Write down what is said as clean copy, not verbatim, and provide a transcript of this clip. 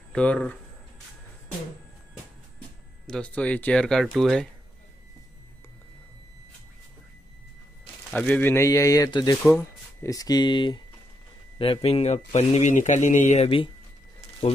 Door. दोस्तों ये chair car 2 है, अभी अभी नहीं आई है। तो देखो इसकी रैपिंग अब पन्नी भी निकाली नहीं है अभी, वो।